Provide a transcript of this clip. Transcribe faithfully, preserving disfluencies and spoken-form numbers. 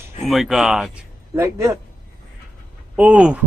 Oh my God. Like that. Oh.